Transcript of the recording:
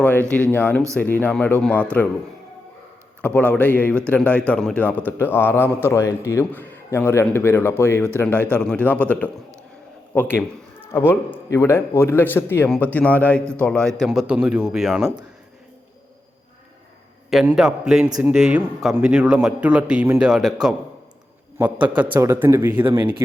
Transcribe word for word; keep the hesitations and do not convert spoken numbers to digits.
റോയൽറ്റിയിൽ ഞാനും സെലീന മേഡവും മാത്രമേ ഉള്ളൂ. അപ്പോൾ അവിടെ എഴുപത്തി രണ്ടായിരത്തി അറുന്നൂറ്റി നാൽപ്പത്തെട്ട്. ആറാമത്തെ റോയൽറ്റിയിലും ഞങ്ങൾ രണ്ട് പേരേ ഉള്ളൂ. അപ്പോൾ എഴുപത്തി രണ്ടായിരത്തി അറുന്നൂറ്റി നാൽപ്പത്തെട്ട്. ഓക്കെ, അപ്പോൾ ഇവിടെ ഒരു ലക്ഷത്തി എൺപത്തി നാലായിരത്തി തൊള്ളായിരത്തി എൺപത്തൊന്ന് രൂപയാണ് എന്റെ അപ്ലയൻസിന്റെയും കമ്പനിയിലുള്ള മറ്റുള്ള ടീമിന്റെ അടക്കം മൊത്തക്കച്ചവടത്തിന്റെ വിഹിതം എനിക്ക്.